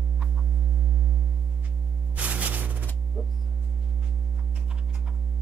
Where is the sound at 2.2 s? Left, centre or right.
Right.